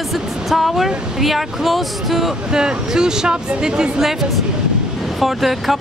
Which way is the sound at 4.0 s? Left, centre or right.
Centre.